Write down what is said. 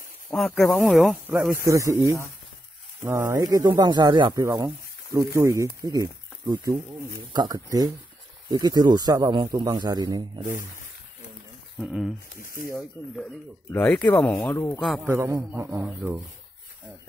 Oke, Pak Mo yo, lek wis diresiki. Nah, iki tumpang sari apik, Pak Mo. Lucu iki, iki lucu. Gak gede. Iki dirusak, Pak Mo, tumpang sari ini. Aduh. Heeh. Iki ya iku ndek niku. Lah iki, Pak Mo, aduh kabeh, Pak Mo. Heeh, lho.